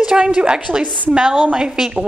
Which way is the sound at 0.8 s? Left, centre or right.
Right.